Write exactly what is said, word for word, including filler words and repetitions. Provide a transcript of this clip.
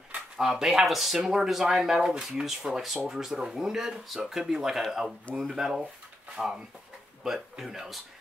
Uh, they have a similar design medal that's used for like soldiers that are wounded, so it could be like a, a wound medal, um, but who knows.